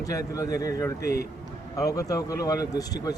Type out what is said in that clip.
పంచాయతీలో జరిగేటువంటి అవకతవకలు వాళ్ళ దృష్టికి.